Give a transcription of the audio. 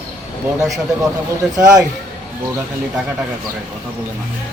বউটার সাথে কথা বলতে চাই, বউটা খালি টাকা টাকা করে, কথা বলে না।